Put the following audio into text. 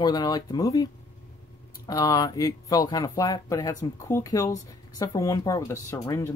More than I liked the movie. It fell kind of flat, but it had some cool kills, except for one part with a syringe in